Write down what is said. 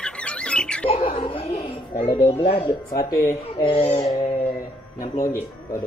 Kalau 12 160 ringgit. Kalau.